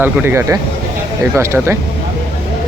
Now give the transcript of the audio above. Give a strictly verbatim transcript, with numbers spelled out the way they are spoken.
লালকুঠি ঘাটে এই পাশটাতে।